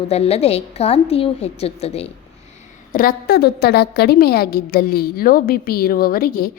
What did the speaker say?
ಅಲ್ಲದೆ ಕಾಂತಿಯೂ ಹೆಚ್ಚುತ್ತದೆ. ರಕ್ತದೊತ್ತಡ ಕಡಿಮೆಯಾಗಿದ್ದಲ್ಲಿ, ಲೋ BP ಇರುವವರಿಗೆ.